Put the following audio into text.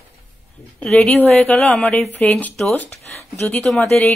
Ready হয়ে গেল আমার এই ফ্রেঞ্চ টোস্ট। যদি তোমাদের এই